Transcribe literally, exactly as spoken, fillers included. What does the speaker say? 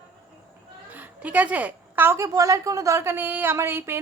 ঠিক আছে? কাউকে বলার কোনো দরকার নেই আমার এই পেন।